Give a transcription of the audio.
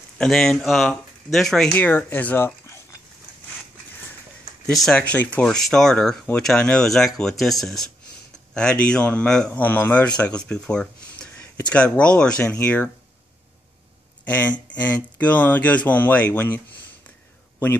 And then this right here is this is actually for a starter, which I know exactly what this is. I had these on my motorcycles before. It's got rollers in here, and it only goes one way. When you